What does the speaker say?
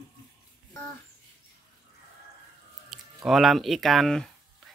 Kolam ikan.